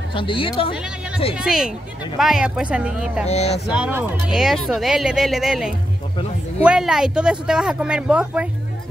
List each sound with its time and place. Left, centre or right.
0.1 s speech: left
0.7 s speech: centre
3.3 s speech: left
3.7 s speech: centre